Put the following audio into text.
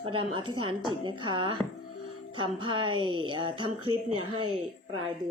มาดามอธิษฐานจิตนะคะ ทำไพ่ ทำคลิปเนี่ยให้ปลายเดือน